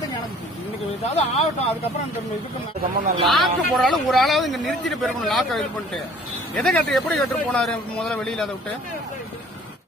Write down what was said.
எனக்கு இன்னைக்கு ஏதாவது ஆகட்டும், அதுக்கப்புறம் இந்த இதுக்கு லாக்கு போறாலும் ஒரு ஆளாவது இங்க நிறுத்திட்டு போயிருக்கணும். லாக்கை இது பண்ணிட்டு எதை கட்டு எப்படி கட்டு போனாரு முதல்ல வெளியில அதை விட்டு.